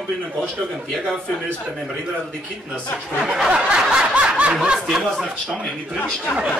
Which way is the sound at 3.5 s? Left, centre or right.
Centre.